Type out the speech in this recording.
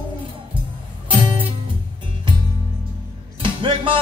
Make my